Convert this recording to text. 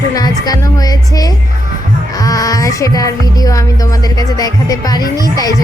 নাচ গানও হয়েছে, সেটার ভিডিও আমি তোমাদের কাছে দেখাতে পারিনি, তাই।